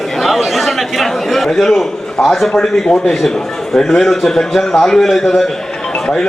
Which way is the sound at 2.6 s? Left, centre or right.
Centre.